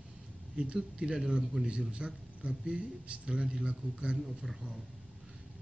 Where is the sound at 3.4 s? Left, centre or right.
Centre.